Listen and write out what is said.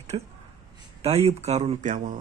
ٹایپ کرُن پٮ۪وان۔